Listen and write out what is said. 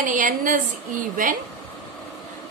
N is even.